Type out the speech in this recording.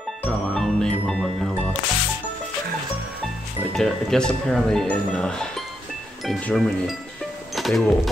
Got my own name on my mailbox. I guess apparently in Germany, they will